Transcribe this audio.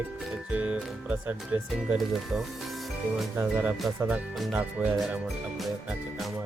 त्याचे प्रसाद ड्रेसिंग करीत होतो. ते म्हटलं जरा प्रसादाक पण दाखवूया जरा, म्हटलं प्रयोगाचे कामं.